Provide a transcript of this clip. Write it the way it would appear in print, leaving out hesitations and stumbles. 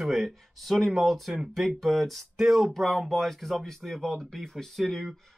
It. Sonny Moulton, Big Bird, still Brown Boys, because obviously of all the beef with Sidhu.